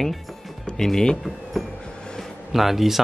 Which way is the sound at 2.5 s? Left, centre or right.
Centre.